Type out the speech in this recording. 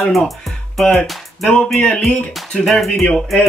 don't know, but there will be a link to their video.